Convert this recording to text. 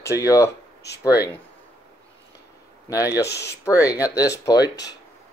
To your spring. Now your spring at this point